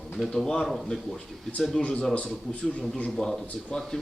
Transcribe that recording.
Ні товару, ні коштів. І це дуже зараз розповсюджено, дуже багато цих фактів.